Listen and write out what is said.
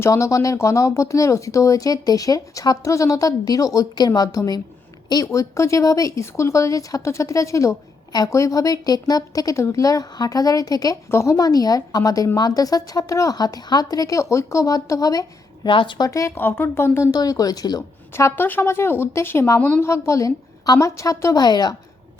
জনগণের গণ অভ্যুত্থানে রচিত হয়েছে দেশের ছাত্র জনতার দৃঢ় ঐক্যের মাধ্যমে। এই ঐক্য যেভাবে স্কুল কলেজের ছাত্রছাত্রীরা ছিল, একইভাবে টেকনাফ থেকে তেঁতুলিয়ার হাটহাজারী থেকে রহমানিয়ার আমাদের মাদ্রাসার ছাত্ররা হাতে হাত রেখে ঐক্যবদ্ধভাবে রাজপথে এক অটুট বন্ধন তৈরি করেছিল। ছাত্র সমাজের উদ্দেশ্যে মামুনুল হক বলেন, আমার ছাত্র ভাইয়েরা,